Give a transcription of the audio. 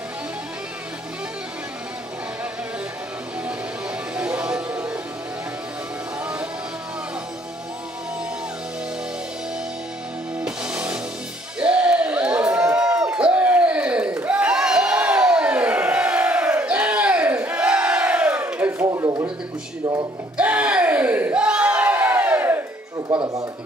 Yeah! Hey! Hey! Hey! In fondo, volete il cuscino? Sono qua davanti.